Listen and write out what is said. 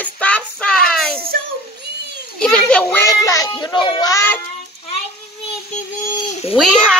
Stop sign. So mean. Even the red light. You know what? We have.